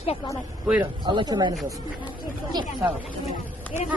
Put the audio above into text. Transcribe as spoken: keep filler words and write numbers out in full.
Buyurun, Allah köməyiniz olsun. Sağ olun.